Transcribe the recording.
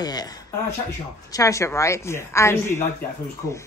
Charity shop. Charity shop, right? Yeah. And I just really liked that. It was cool.